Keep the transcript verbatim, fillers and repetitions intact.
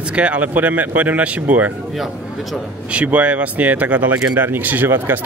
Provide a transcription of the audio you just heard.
Ale pojedeme, pojedeme na Shibuya. Ja, wieczorem. Shibuya je vlastně taková ta legendární křižovatka.